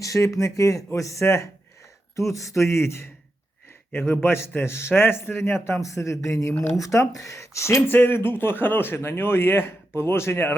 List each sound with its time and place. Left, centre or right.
0.0 s a man's voice: left
5.9 s speech: left
7.9 s speech: left